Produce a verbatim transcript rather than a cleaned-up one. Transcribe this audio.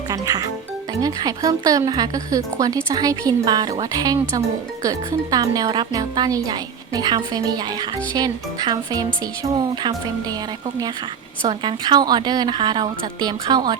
กันค่ะ แต่เงื่อนไขเพิ่มเติมนะคะ ก็คือควรที่จะให้pin bar หรือว่าแท่งจมูกเกิดขึ้นตามแนวรับแนวต้านใหญ่ๆ ใน time frame ใหญ่ๆค่ะ เช่น time frame สี่ ชั่วโมง time frame day อะไรพวกเนี้ยค่ะ ส่วนการเข้าออเดอร์นะคะ เราจะเตรียมเข้าออ